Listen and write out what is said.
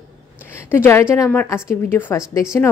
তো যারা যারা আমার আজকে ভিডিও ফার্স্ট দেখছেন,